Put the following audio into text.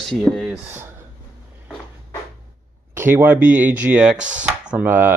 RCAs, KYB AGX from